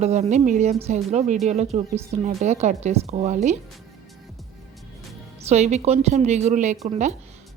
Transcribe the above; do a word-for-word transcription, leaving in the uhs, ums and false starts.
Medium సైజులో వీడియోలో చూపిస్తున్నట్టుగా కట్ చేసుకోవాలి. సో ఇవి కొంచెం జిగురు లేకుండా.